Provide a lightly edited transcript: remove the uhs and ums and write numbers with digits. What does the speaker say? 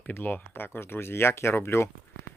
Підлога. Також, друзі, як я роблю.